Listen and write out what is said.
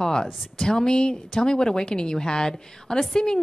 Pause. Tell me what awakening you had on a seemingly